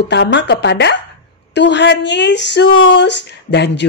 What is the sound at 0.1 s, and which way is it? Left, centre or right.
A woman's voice, left.